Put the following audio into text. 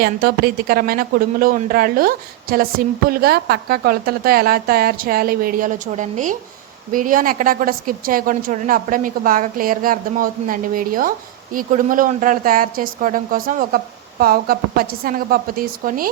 ఎంతో ప్రీతికరమైన కుడుములు ఉండ్రాళ్ళు చాలా సింపుల్గా పక్కా కొలతలతో ఎలా తయారు చేయాలి వీడియోలో చూడండి. వీడియోని ఎక్కడా కూడా స్కిప్ చేయకుండా చూడండి, అప్పుడే మీకు బాగా క్లియర్గా అర్థమవుతుందండి వీడియో. ఈ కుడుములు ఉండ్రాళ్ళు తయారు చేసుకోవడం కోసం ఒక పావు కప్పు పచ్చిశనగపప్పు తీసుకొని.